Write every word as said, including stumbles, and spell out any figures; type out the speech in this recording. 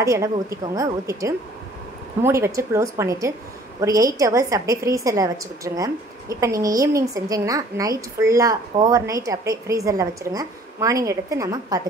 அளவு ஊற்றிக்கோங்க. ஊற்றிட்டு மூடி வச்சு க்ளோஸ் பண்ணிவிட்டு ஒரு எயிட் ஹவர்ஸ் அப்படியே ஃப்ரீசரில் வச்சு விட்ருங்க. இப்போ நீங்கள் ஈவினிங் செஞ்சிங்கன்னா நைட் ஃபுல்லாக ஓவர் நைட் அப்படியே ஃப்ரீசரில் வச்சுருங்க. மார்னிங் எடுத்து நம்ம பார்த்து.